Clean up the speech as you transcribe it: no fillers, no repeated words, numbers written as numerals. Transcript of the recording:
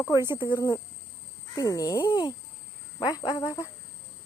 ഒഴിച്ച് തീർന്ന്. പിന്നെ വാ വാ വാ വാ.